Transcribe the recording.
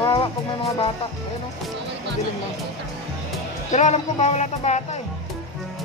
Kawawa pag may mga bata. Ayun o, madilim na. Pero alam ko bawal ata bata eh.